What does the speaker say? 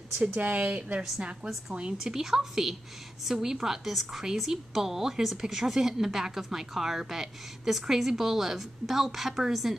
Today, their snack was going to be healthy. So we brought this crazy bowl. Here's a picture of it in the back of my car, but this crazy bowl of bell peppers and